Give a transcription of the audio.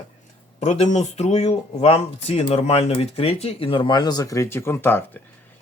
Продемонструю вам ці нормально відкриті і нормально закриті контакти.